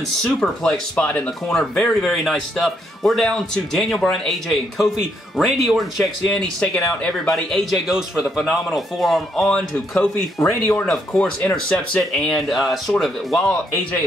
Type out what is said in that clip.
Superplex spot in the corner. Very, very nice stuff. We're down to Daniel Bryan, AJ, and Kofi. Randy Orton checks in. He's taking out everybody. AJ goes for the phenomenal forearm on to Kofi. Randy Orton, of course, intercepts it, and sort of while AJ